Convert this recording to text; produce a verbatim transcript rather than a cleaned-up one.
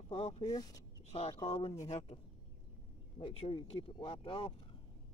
Off here. It's high carbon, you have to make sure you keep it wiped off.